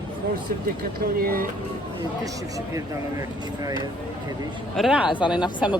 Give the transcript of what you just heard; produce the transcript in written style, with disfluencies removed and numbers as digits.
W Polsce w Decathlonie też się przypierdalał jakiś frajer kiedyś. Raz, ale na samo.